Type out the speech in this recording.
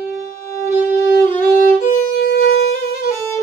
(no speech)